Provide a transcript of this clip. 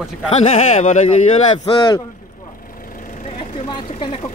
Hát ne, van, jöjj le föl! Ettől már csak ennek a.